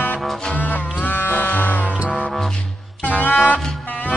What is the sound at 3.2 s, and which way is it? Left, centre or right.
Music, left.